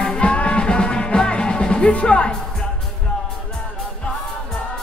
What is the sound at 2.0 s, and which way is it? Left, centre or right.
Speech, left.